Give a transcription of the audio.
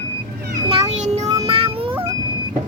Now you know, Mamu.